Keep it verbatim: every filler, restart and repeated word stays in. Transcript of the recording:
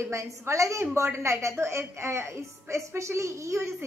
വളരെ ഇമ്പോർട്ടന്റ് ആയിട്ട്, അത് എസ്പെഷ്യലി ഈ ഒരു.